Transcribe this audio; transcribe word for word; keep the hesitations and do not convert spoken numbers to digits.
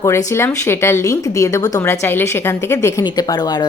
করেছিলাম, সেটার লিঙ্ক দিয়ে দেবো, তোমরা চাইলে সেখান থেকে দেখে নিতে পারো আরও।